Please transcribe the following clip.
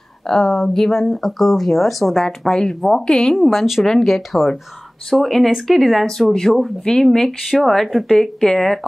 Given a curve here so that while walking one shouldn't get hurt. So in SK Design Studio, we make sure to take care